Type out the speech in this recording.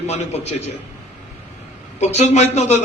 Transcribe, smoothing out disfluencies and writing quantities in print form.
पक्षाचे आहे. पक्षच माहित नव्हता.